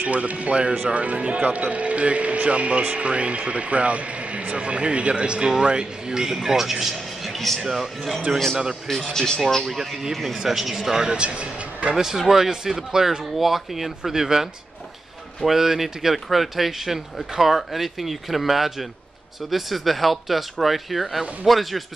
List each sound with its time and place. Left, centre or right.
0.0 s a man's voice: right; by 8.2 s centre
9.1 s speech: centre
10.1 s a man's voice: centre
11.1 s speech: right
11.9 s a man's voice: centre
13.2 s speech: centre